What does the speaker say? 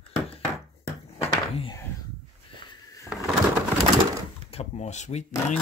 Okay. A couple more sweet 9.